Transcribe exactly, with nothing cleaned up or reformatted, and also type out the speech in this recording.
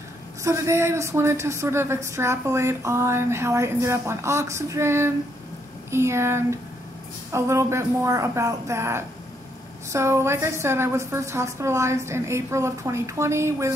So today I just wanted to sort of extrapolate on how I ended up on oxygen and a little bit more about that. So like I said, I was first hospitalized in April of twenty twenty with